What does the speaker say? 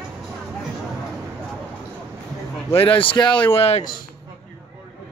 Late Night Scallywags.